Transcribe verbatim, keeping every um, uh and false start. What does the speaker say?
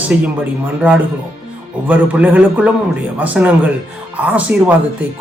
செய்யும்படி மன்றாடுகிறோம். ஒவ்வொரு பிள்ளைகளுக்குள்ளும் உம்முடைய வசனங்கள் ஆசீர்வாதத்தை.